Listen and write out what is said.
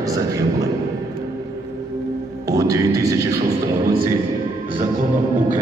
Загиблим. У 2006 році законом України.